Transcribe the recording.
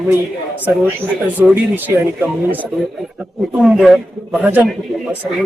कमई, सर्वोत्कृष्ट जोडी ऋषी आणि कमई, सर्वोत्कृष्ट कुटुंब महाजन कुटुंब, सर्व.